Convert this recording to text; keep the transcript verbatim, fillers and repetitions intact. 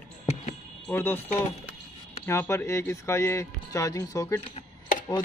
और दोस्तों यहाँ पर एक इसका ये चार्जिंग सॉकेट। और।